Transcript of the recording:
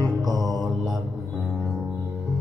Cỏ lặng.